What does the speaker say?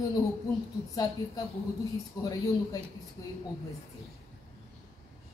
Населеного пункту Цапівка Богодухівського району Харківської області.